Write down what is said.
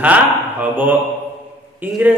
ହବ। ଇଂରେଜ।